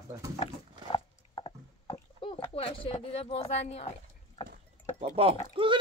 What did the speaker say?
اوه، خوشه دیده بازنی آی. بابا.